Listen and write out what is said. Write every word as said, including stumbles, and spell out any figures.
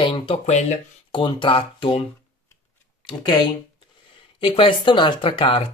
A quel contratto. Ok? E questa è un'altra carta.